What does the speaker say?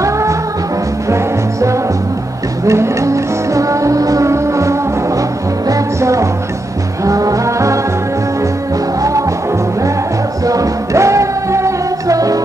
That's all. That's all. That's all. That's all.